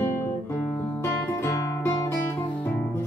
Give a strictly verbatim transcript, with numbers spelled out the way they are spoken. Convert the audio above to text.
(no speech)